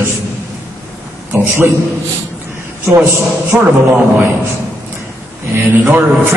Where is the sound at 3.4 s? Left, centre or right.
Right.